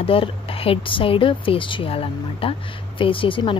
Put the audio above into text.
Mother head side face చేయాలన్నమాట. Face చేసి మనం.